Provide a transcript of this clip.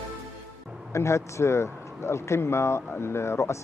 أنهت القمة.